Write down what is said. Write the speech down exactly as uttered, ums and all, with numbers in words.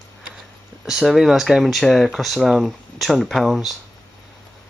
So a really nice gaming chair, costs around two hundred pounds.